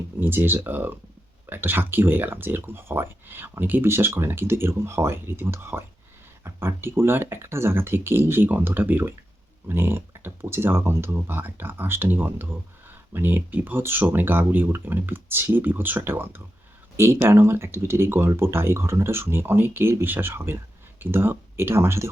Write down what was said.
নিজের একটা সাক্ষী হয়ে গেলাম যে এরকম হয়। অনেকেই বিশ্বাস করে না, কিন্তু এরকম হয়, রীতিমতো হয়। আর পার্টিকুলার একটা জায়গা থেকেই সেই গন্ধটা বেরোয়, মানে একটা পচে যাওয়া গন্ধ বা একটা আঁশটানি গন্ধ, মানে বীভৎস, মানে গা গুলিয়ে উঠবে, মানে বিচ্ছিরি বীভৎস একটা গন্ধ। এই প্যারানর্মাল অ্যাক্টিভিটির এই গল্পটা, এই ঘটনাটা শুনে অনেকের বিশ্বাস হবে না, কিন্তু এটা আমার সাথে।